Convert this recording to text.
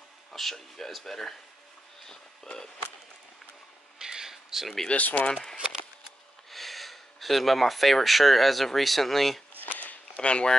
I'll show you guys better. But it's gonna be this one. This has been my favorite shirt as of recently. I've been wearing